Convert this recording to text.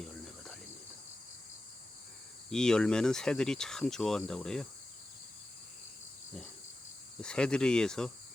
열매가 달립니다. 이 열매는 새들이 참 좋아한다고 그래요. 네. 새들에 의해서.